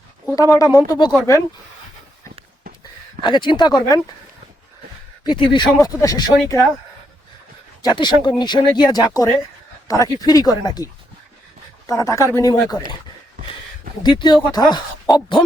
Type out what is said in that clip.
উল্টাপাল্টা মন্তব্য করবেন, আগে চিন্তা করবেন, পৃথিবীর সমস্ত দেশের সৈনিকরা জাতিসংঘ মিশনে গিয়া যা করে তারা কি ফ্রি করে নাকি? তারা টাকার বিনিময়ে করে। দ্বিতীয় কথা,